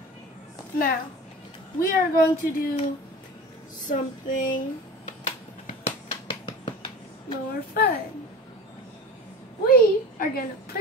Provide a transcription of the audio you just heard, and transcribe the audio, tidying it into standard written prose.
Now, we are going to do something more fun. We are going to put